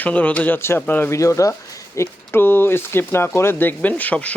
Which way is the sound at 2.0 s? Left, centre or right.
Left.